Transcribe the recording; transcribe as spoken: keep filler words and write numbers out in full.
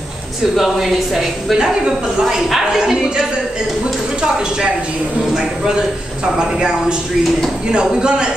To go in and say, but Not even polite. I mean, I think it would just as, because we're talking strategy in the room. Like the brother talking about the guy on the street, and you know, we're gonna.